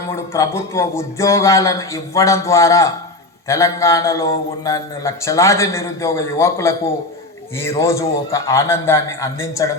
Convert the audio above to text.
3 ప్రభుత్వ ఉద్యోగాలను ఇవ్వడం ద్వారా తెలంగాణలో ఉన్న లక్షలాది నిరుద్యోగ యువకులకు ఈరోజు ఒక ఆనందాన్ని అందించడం.